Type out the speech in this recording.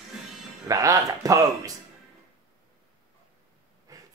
Now that's a pose.